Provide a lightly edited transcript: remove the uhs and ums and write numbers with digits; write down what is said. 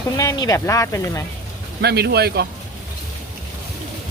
คุณแม่มีแบบราดไปเลยไหม แม่มีถ้วยก็